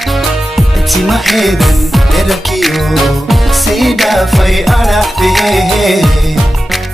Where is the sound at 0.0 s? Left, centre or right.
Centre.